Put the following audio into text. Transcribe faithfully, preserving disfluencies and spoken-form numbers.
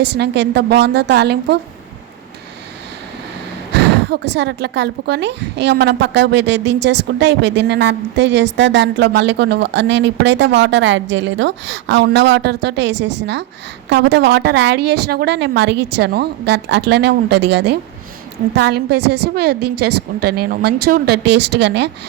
వేసినాక ఎంత బాగుందో తాలింపు. ఒకసారి అట్లా కలుపుకొని ఇక మనం పక్కకు పెట్టి దించేసుకుంటే అయిపోయింది. నేను అంతే చేస్తా. దాంట్లో మళ్ళీ కొన్ని నేను ఇప్పుడైతే వాటర్ యాడ్ చేయలేదు, ఆ ఉన్న వాటర్ తోటి వేసేసిన. కాకపోతే వాటర్ యాడ్ చేసినా కూడా నేను మరిగించాను, అట్లనే ఉంటుంది అది. తాలింపు వేసేసి దించేసుకుంటాను నేను, మంచిగా ఉంటుంది టేస్ట్గానే.